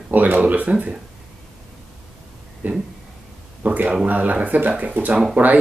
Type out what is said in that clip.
O de la adolescencia. ¿Bien? Porque algunas de las recetas que escuchamos por ahí.